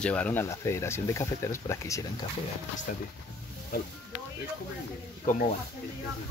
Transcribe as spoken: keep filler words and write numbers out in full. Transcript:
Llevaron a la Federación de Cafeteros para que hicieran café. Aquí está bien. Hola. ¿Cómo van?